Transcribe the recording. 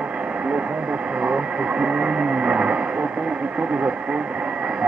Louvando ao Senhor, porque Ele é o dono de todas as coisas.